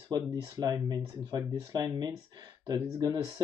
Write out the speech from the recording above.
What this line means. In fact, this line means that it's gonna